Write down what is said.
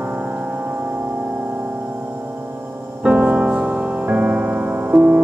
(no speech)